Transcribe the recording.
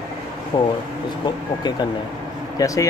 4, इसको ओके करना है। जैसे ही।